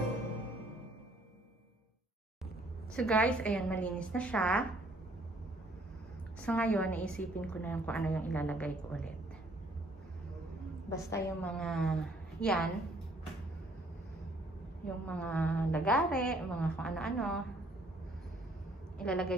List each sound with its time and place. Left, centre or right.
2.9 s a woman's voice: centre
6.4 s a woman's voice: centre
10.9 s a woman's voice: centre
15.0 s a woman's voice: centre
18.9 s a woman's voice: centre